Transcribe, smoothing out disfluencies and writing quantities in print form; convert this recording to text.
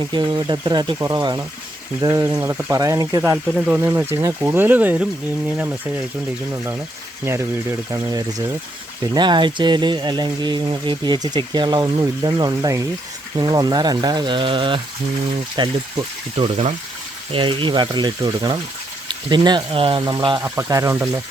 എനിക്ക് death rate കുറവാണ്. ഇത് നിങ്ങളടുത്ത് പറയാൻ എനിക്ക് താല്പര്യം തോന്നിയെന്ന് വെച്ച് കഴിഞ്ഞാൽ കൂടുതൽ പേരും ഇങ്ങനെ മെസ്സേജ് അയച്ചുകൊണ്ടിരിക്കുന്നുണ്ടാണ് ഞാനൊരു വീഡിയോ എടുക്കാമെന്ന് വിചാരിച്ചത്. പിന്നെ ആഴ്ചയിൽ അല്ലെങ്കിൽ നിങ്ങൾക്ക് ഈ pH check ചെയ്യാനുള്ള ഒന്നും ഇല്ലെന്നുണ്ടെങ്കിൽ നിങ്ങൾ ഒന്നോ രണ്ടോ കല്ലുപ്പ് ഇട്ട് കൊടുക്കണം, ഈ വാട്ടറിൽ ഇട്ട് കൊടുക്കണം. പിന്നെ നമ്മളെ അപ്പക്കാരുണ്ടല്ലോ.